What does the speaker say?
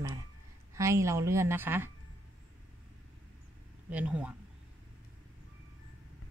มา ให้เราเลื่อนนะคะ เลื่อนห่วง